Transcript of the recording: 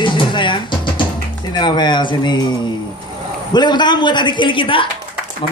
Sini sayang. Sini Rafael, sini. Boleh tepuk tangan buat adik Kelly kita?